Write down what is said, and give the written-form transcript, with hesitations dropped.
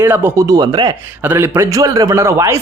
ಹೇಳಬಹುದು ಅಂದ್ರೆ ಅದರಲ್ಲಿ ಪ್ರಜ್ವಲ್ ರೇವಣ್ಣರ ವಾಯ್ಸ್.